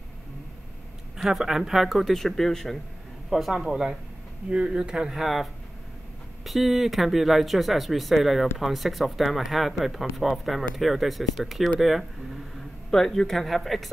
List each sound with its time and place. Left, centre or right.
1.1 s speech: centre